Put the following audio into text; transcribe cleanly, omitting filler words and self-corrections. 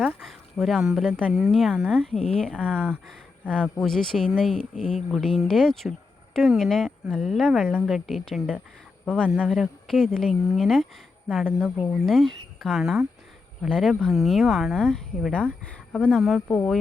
ഒരു അമ്പലം തന്നെയാണ്. ഈ പൂജ ചെയ്യുന്ന ഈ ഗുടീന്റെ ചുറ്റും ഇങ്ങനെ നല്ല വെള്ളം കെട്ടിയിട്ടുണ്ട്. അപ്പോൾ വന്നവരൊക്കെ ഇതിലിങ്ങനെ നടന്നു പോകുന്ന കാണാം. വളരെ ഭംഗിയുമാണ് ഇവിടെ. അപ്പോൾ നമ്മൾ പോയി.